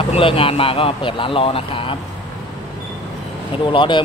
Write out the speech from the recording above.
เพิ่งเลิกงานมาก็เปิดร้านรอนะครับ มาดูล้อเดิม